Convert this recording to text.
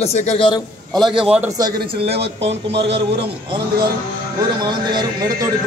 శేఖర్ గారు, అలాగే వాటర్ సహకరించిన లేవాక్ పవన్ కుమార్ గారు, ఊరం ఆనంద్ గారు, మెడతోటి.